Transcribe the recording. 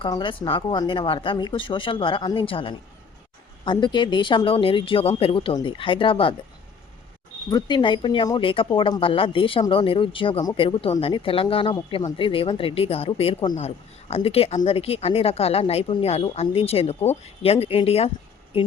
కాంగ్రెస్ నాకు అందిన వార్త మీకు సోషల్ ద్వారా అందించాలని. అందుకే దేశంలో నిరుద్యోగం పెరుగుతోంది. హైదరాబాద్. వృత్తి నైపుణ్యము లేకపోవడం వల్ల దేశంలో నిరుద్యోగము పెరుగుతోందని తెలంగాణ ముఖ్యమంత్రి రేవంత్ రెడ్డి గారు పేర్కొన్నారు. అందుకే అందరికీ అన్ని రకాల నైపుణ్యాలు అందించేందుకు యంగ్ ఇండియా.